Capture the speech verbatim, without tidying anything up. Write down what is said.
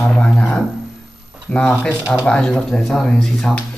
أربعة، نعم، ناقص أربعة جذر ثلاثة، راني نسيتها.